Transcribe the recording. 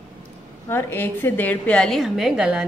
और 1 से 1.5 प्याली हमें गलाने।